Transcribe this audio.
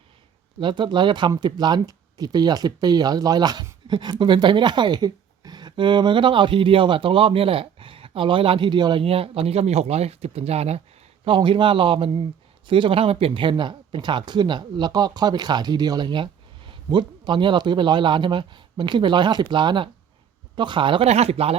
แล้วจะทำ10 ล้านกี่ปีอ่ะ10 ปีเหรอ100 ล้าน มันเป็นไปไม่ได้ เออ มันก็ต้องเอาทีเดียวแบบตรงรอบนี้แหละ เอา100 ล้านทีเดียวอะไรเงี้ย ตอนนี้ก็มี610สัญญานะ ก็คงคิดว่ารอมันซื้อจนกระทั่งมันเปลี่ยนเทรนด์อ่ะ เป็นขาขึ้นอ่ะ แล้วก็ค่อยไปขายทีเดียวอะไรเงี้ย มุดตอนนี้เราซื้อไป100 ล้านใช่ไหมมันขึ้นไป150 ล้านอ่ะ ก็ขายแล้วก็ได้50 ล้านแล้ว